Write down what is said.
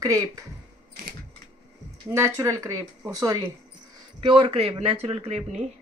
Crepe, natural crepe, oh sorry pure crepe, natural crepe नहीं।